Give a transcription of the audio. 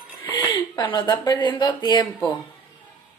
Para no estar perdiendo tiempo.